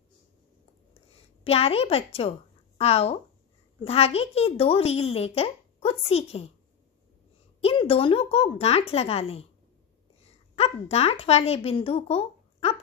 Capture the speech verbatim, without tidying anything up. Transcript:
प्यारे बच्चों, आओ धागे की दो रील लेकर कुछ सीखें। इन दोनों को गांठ लगा लें। अब गांठ वाले बिंदु को आप।